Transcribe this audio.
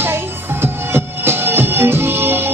Face.